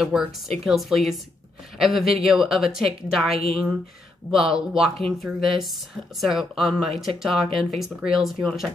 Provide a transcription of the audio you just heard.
It works. It kills fleas. I have a video of a tick dying while walking through this, so on my TikTok and Facebook Reels if you want to check.